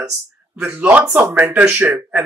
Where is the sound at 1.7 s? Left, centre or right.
Right.